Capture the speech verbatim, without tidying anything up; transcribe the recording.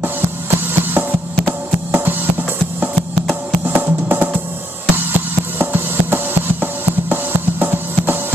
(no speech)